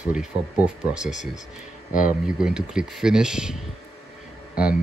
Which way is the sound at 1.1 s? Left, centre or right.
Left.